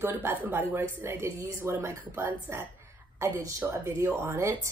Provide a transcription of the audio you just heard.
Go to Bath & Body Works, and I did use one of my coupons that I did show a video on it.